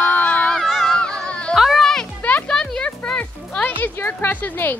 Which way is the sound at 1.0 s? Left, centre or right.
Centre.